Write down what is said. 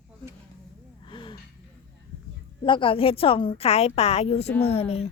แล้วก็เฮ็ดช่องขายปลาอยู่ซุมื้อนี่